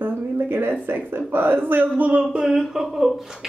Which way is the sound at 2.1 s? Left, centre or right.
Centre.